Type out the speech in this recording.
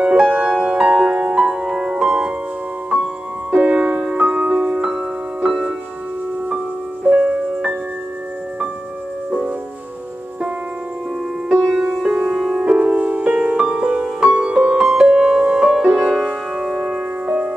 (no speech)